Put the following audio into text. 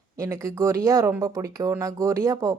எனக்கு கொரியா ரொம்ப பிடிக்கும். நான் கொரியா.